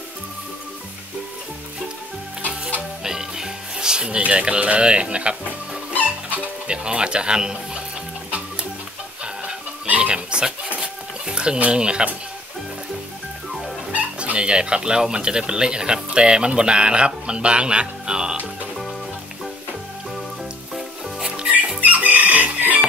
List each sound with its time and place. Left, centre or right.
3.0 s music: centre
4.2 s speech: right
6.7 s speech: right
9.2 s music: right
9.8 s pig: right
10.1 s dog: centre
10.8 s a sound: right
11.7 s speech: right
13.5 s music: centre
13.9 s speech: right
21.2 s music: centre
21.8 s chicken: right